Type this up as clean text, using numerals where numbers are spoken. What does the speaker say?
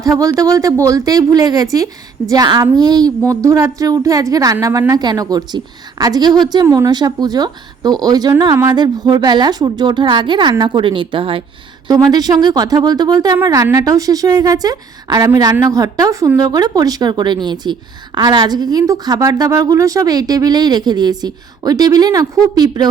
কথা বলতে বলতে বলতেই ভুলে গেছি যে আমি এই মধ্যরাত্রে উঠে আজকে রান্নাবান্না কেন করছি। আজকে হচ্ছে মনসা পুজো, তো ওই জন্য আমাদের ভোরবেলা সূর্য ওঠার আগে রান্না করে নিতে হয়। তোমাদের সঙ্গে কথা বলতে বলতে আমার রান্নাটাও শেষ হয়ে গেছে, আর আমি রান্নাঘরটাও সুন্দর করে পরিষ্কার করে নিয়েছি। আর আজকে কিন্তু খাবার দাবারগুলো সব এই টেবিলেই রেখে দিয়েছি। ওই টেবিলে না খুব পিঁপড়ে।